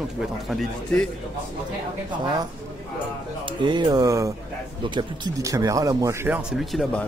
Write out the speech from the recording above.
Qui doit être en train d'éditer. Voilà. Et donc la plus petite des caméras, la moins chère, c'est lui qui est là-bas.